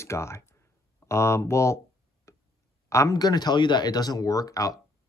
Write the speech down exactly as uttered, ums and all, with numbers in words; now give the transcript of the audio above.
Guy. Um, well, I'm gonna tell you that it doesn't work out.